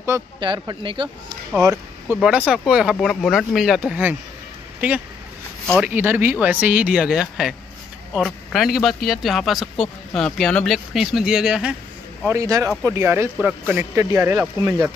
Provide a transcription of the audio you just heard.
आपका टायर फटने का, और कोई बड़ा सा आपको यहाँ बोनट मिल जाता है, ठीक है। और इधर भी वैसे ही दिया गया है। और फ्रंट की बात की जाए तो यहाँ पास आपको piano black finish में दिया गया है। और इधर आपको DRL पूरा कनेक्टेड DRL आपको मिल जाता है।